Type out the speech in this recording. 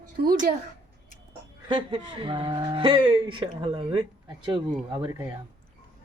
তুই দেখ। এই শালা রে। আচ্ছা বু আবার খাইয়াম।